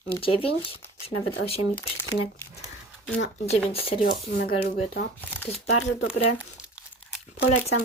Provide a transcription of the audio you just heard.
9, czy nawet 8, no 9, serio mega lubię to. To jest bardzo dobre. Polecam.